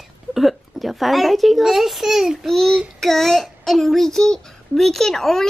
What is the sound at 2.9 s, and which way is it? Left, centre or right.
A child's voice, centre.